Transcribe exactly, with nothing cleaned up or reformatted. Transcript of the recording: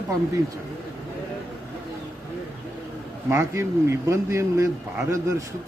పంపించారు. మాకేం ఇబ్బంది ఏం లేదు, పారదర్శకత.